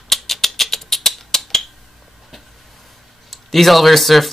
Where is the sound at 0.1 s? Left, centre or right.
Centre.